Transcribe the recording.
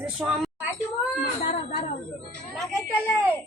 দাঁড়াও দাঁড়াও। লাগাই।